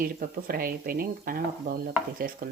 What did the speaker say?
జీడిపప్పు ఫ్రై అయిపోయినాయి. ఇంక మనం ఒక బౌల్లోకి తీసేసుకుందాం.